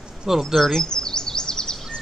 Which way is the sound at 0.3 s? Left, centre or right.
Centre.